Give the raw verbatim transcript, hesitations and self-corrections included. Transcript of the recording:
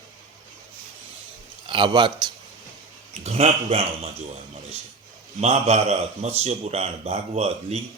આ વાત ઘણા પુરાણોમાં જોવા મળે છે. મહાભારત, મત્સ્ય પુરાણ, ભાગવત, લિંગ.